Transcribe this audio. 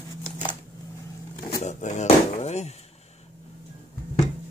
Get that thing out of the way.